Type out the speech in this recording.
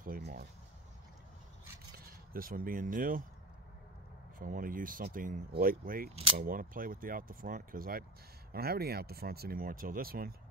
Claymar. This one being new, if I want to use something lightweight, if I want to play with the out the front, because I don't have any out the fronts anymore until this one.